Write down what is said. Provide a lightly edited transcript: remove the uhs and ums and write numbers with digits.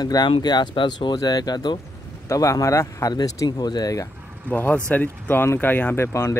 ग्राम के आसपास हो जाएगा तो तब हमारा हार्वेस्टिंग हो जाएगा। बहुत सारी प्रॉन का यहाँ पे पॉन्ड।